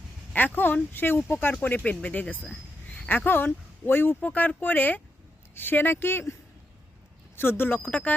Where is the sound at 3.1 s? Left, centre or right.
Left.